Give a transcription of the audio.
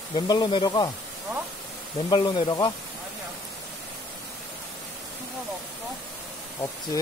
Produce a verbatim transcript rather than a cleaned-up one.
맨발로 내려가? 어? 맨발로 내려가? 아니야. 수건 없어? 없지.